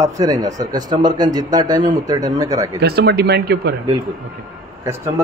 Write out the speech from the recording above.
आपसे रहेगा sir, customer का जितना टाइम है उतने टाइम में करा के। कस्टमर डिमांड के ऊपर है। बिल्कुल। ओके। कस्टमर।